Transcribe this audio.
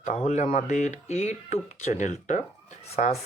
তাহলে আমাদের ইউটিউব চ্যানেলটা সার্চ।